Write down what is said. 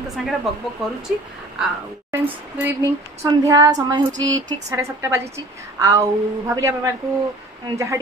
ସାଙ୍ଗରେ ବକ୍ ବକ୍ କରୁଛି। ଆଉ friends, good evening. ସନ୍ଧ୍ୟା ସମୟ ହେଉଛି ଠିକ୍ 7:30 ବାଜିଛି। ଆଉ ଭାବିଲି ଆପଣମାନଙ୍କୁ ଯାହା।